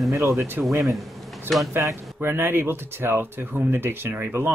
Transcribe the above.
The middle of the two women, so in fact we are not able to tell to whom the dictionary belongs.